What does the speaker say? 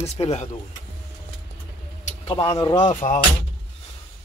بالنسبة لهدول طبعا الرافعة.